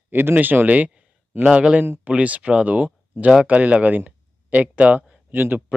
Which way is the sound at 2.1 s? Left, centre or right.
Right.